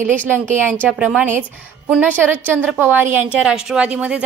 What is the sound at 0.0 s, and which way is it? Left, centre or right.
Speech, right.